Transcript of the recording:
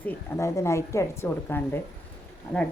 അതായത് നൈറ്റി അടിച്ച് കൊടുക്കാനുണ്ട്. അത്.